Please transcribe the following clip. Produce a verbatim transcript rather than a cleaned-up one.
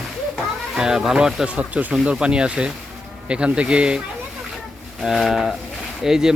আহ, ভালো একটা স্বচ্ছ সুন্দর পানি আসে এখান থেকে। আহ, এই যে।